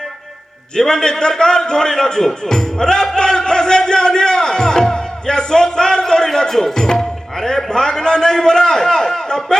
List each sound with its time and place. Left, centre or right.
0.9 s speech: left
3.2 s music: left
6.7 s speech: centre